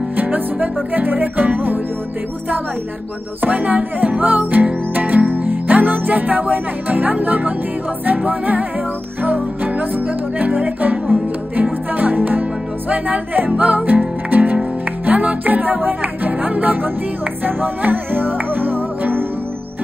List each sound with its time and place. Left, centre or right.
0.2 s music: right
3.4 s music: right
12.0 s speech: right
12.9 s music: right